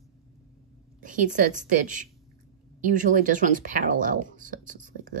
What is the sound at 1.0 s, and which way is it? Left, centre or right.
Speech, right.